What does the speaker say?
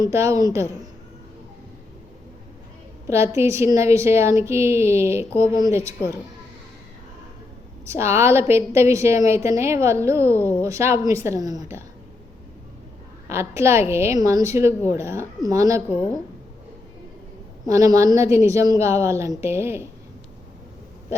ఉంటారు. ప్రతి చిన్న విషయానికి కోపం తెచ్చుకోరు. చాలా పెద్ద విషయం అయితేనే వాళ్ళు శాపం ఇస్తారన్నమాట. అట్లాగే మనుషులు కూడా మనకు మనం అన్నది నిజం కావాలంటే.